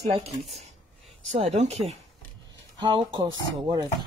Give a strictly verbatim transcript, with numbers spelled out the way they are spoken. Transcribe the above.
Like it, so I don't care how cost or whatever.